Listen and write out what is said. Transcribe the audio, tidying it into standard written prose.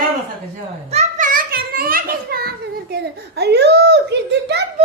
सारखं जेवायला. पप्पा, त्यांना एकाच असं करते. अयो, किती.